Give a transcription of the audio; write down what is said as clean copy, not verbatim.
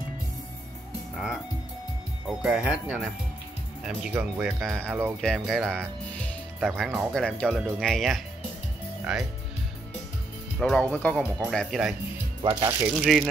Đó, ok hết nha anh em. Em chỉ cần việc alo cho em cái là tài khoản nổ cái là em cho lên đường ngay nha. Đấy, lâu lâu mới có một con đẹp như đây. Và cả khiển zin.